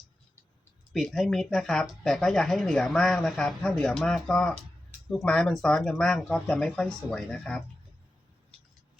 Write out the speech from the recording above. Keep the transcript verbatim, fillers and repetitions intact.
ปิดให้มิดนะครับ แต่ก็อย่าให้เหลือมากนะครับ ถ้าเหลือมากก็ ลูกไม้มันซ้อนกันมากก็จะไม่ค่อยสวยนะครับ